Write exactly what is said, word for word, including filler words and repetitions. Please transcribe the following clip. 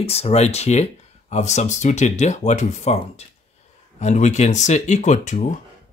Right here, I've substituted what we found. And we can say equal to.